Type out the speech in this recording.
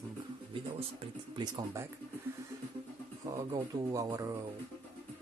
Videos. Please come back. Go to our